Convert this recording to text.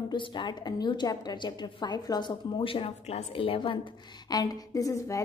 To start a new chapter, chapter 5, Laws of Motion of class 11th, and this is very